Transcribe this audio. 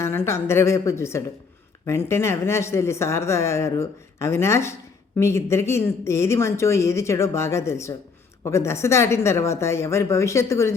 అంటూ అందరి వైపు చూశాడు. వెంటనే అవినాష్ తల్లి శారద గారు, అవినాష్, మీకిద్దరికీ ఏది మంచో ఏది చెడో బాగా తెలుసు. ఒక దశ దాటిన తర్వాత ఎవరి భవిష్యత్తు గురించి